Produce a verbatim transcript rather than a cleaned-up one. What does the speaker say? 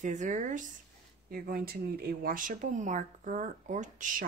Scissors. You're going to need a washable marker or chalk.